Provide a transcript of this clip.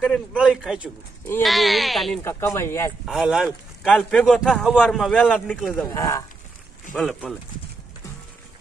કરીને ગળી ખાઈશું. અહીંયા ઇનકા નીનકા કમાઈ યાર. હાલ હાલ, કાલ ભેગો થા, સવારમાં વહેલા જ નીકળી જવું. હા. ભલે ભલે.